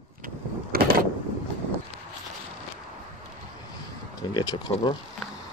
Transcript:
Then get your cover.